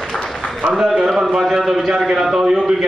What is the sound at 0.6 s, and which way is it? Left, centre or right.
A man's voice, centre.